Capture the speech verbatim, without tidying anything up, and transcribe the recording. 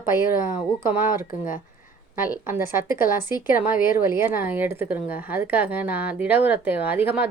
பயிர் ஊக்கமாக இருக்குங்க. நல் அந்த சத்துக்கள்லாம் சீக்கிரமாக வேர் வழியாக நான் எடுத்துக்கிறேங்க. அதுக்காக நான் திட உரத்தை அதிகமாக.